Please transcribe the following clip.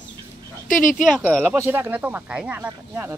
Ti nitih ke lepas sida kena tu makai nya nya.